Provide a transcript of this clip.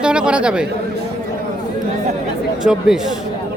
তাহলে করা যাবে? 24।